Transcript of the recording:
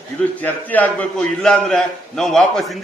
ಇದು ಚರ್ಚೆ ಆಗ್ಬೇಕು. ಇಲ್ಲ ಅಂದ್ರೆ ನಾವು ವಾಪಸ್.